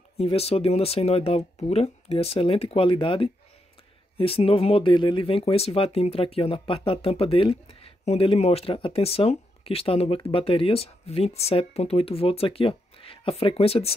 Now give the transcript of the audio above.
Inversor de onda senoidal pura, de excelente qualidade. Esse novo modelo, ele vem com esse wattímetro aqui, ó, na parte da tampa dele, onde ele mostra a tensão que está no banco de baterias, 27,8 volts aqui, ó. A frequência de